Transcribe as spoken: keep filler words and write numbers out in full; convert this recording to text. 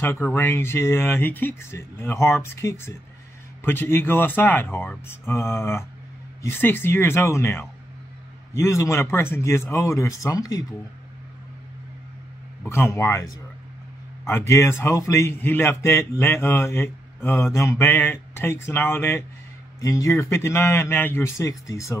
Tucker Range here, he kicks it. Harbs kicks it. Put your ego aside, Harbs. Uh, you're sixty years old now. Usually when a person gets older, some people become wiser. I guess hopefully he left that uh, uh, them bad takes and all that in year fifty-nine. Now you're sixty. So.